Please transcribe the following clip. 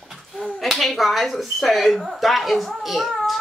Okay guys, so that is it.